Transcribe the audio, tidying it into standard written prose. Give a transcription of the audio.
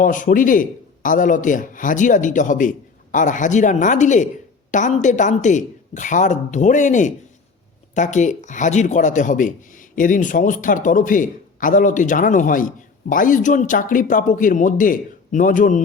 সশরীরে আদালতে হাজিরা দিতে হবে, আর হাজিরা না দিলে টানতে টানতে ঘাড় ধরে এনে তাকে হাজির করাতে হবে। এদিন সংস্থার তরফে আদালতে জানানো হয়, 22 জন চাকরি প্রাপকের মধ্যে 9 জন।